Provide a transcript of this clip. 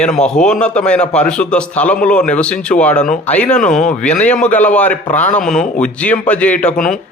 నేను మహోన్నతమైన పరిశుద్ధ స్థలములో నివసించువాడను. అయినను వినయము గలవారి ప్రాణమును ఉజ్జీంపజేయుటకును.